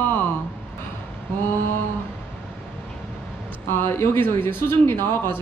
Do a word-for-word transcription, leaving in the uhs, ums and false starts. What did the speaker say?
와. 아, 여기서 이제 수증기 나와가지고.